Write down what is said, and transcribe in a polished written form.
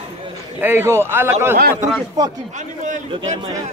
Hey, hijo, haz la cabeza para atrás.